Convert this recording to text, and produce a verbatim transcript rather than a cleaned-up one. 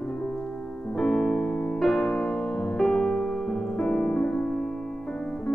(no speech)